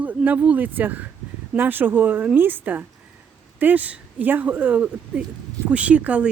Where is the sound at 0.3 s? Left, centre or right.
Centre.